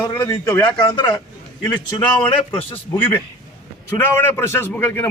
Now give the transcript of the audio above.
ಹೊರಗಡೆ ನಿಂತೇವೆ. ಯಾಕಂದ್ರೆ ಇಲ್ಲಿ ಚುನಾವಣೆ ಪ್ರೊಸೆಸ್ ಮುಗಿಬೇಕು. ಚುನಾವಣೆ ಪ್ರೊಸೆಸ್ ಮುಗಿಯೋಕ್ಕಿಂತ.